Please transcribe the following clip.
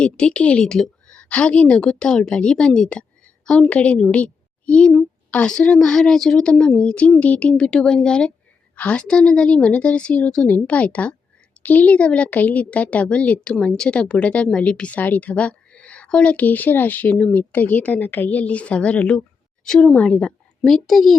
ಎತ್ತಿ ಕೇಳಿದ್ಲು. ಹಾಗೆ ನಗುತ್ತಾ ಅವಳ ಬಳಿ ಬಂದಿದ್ದ. ಅವನ ಕಡೆ ನೋಡಿ, ಏನು ಅಸುರ ಮಹಾರಾಜರು ತಮ್ಮ ಮೀಟಿಂಗ್ ಡೇಟಿಂಗ್ ಬಿಟ್ಟು ಬಂದಿದ್ದಾರೆ, ಆಸ್ಥಾನದಲ್ಲಿ ಮನದರಸಿ ಇರೋದು ನೆನಪಾಯ್ತಾ? ಕೇಳಿದವಳ ಕೈಲಿದ್ದ ಟವಲ್ ಎತ್ತು ಮಂಚದ ಬುಡದ ಬಳಿ ಬಿಸಾಡಿದವ ಅವಳ ಕೇಶರಾಶಿಯನ್ನು ಮೆತ್ತಗೆ ತನ್ನ ಕೈಯಲ್ಲಿ ಸವರಲು ಶುರು ಮಾಡಿದ. ಮೆತ್ತಗೆ.